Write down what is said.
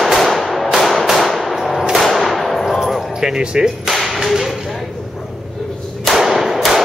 Can you see?